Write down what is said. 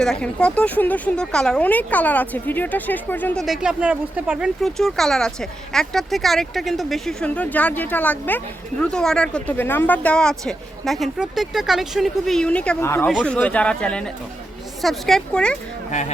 দেখেন কত সুন্দর সুন্দর কালার, অনেক কালার আছে। ভিডিওটা শেষ পর্যন্ত দেখলে আপনারা বুঝতে পারবেন প্রচুর কালার আছে, একটার থেকে আরেকটা কিন্তু বেশি সুন্দর। যার যেটা লাগবে দ্রুত অর্ডার করতে হবে, নাম্বার দেওয়া আছে। দেখেন প্রত্যেকটা কালেকশনই খুবই ইউনিক এবং খুবই আর অবশ্যই সুন্দর। যারা চ্যানেলে সাবস্ক্রাইব করে। হ্যাঁ।